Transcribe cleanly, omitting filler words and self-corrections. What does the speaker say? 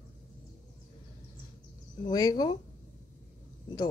Luego 2.